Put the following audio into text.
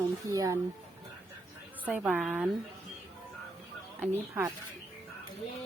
นมเทียน ไส้หวาน อันนี้ผัด